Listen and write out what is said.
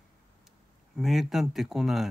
名探偵コナン。